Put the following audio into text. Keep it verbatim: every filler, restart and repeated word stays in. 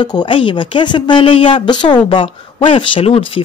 أي مكاسب مالية بصعوبة ويفشلون في.